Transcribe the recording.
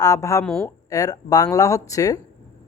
আফহামু এর বাংলা হচ্ছে।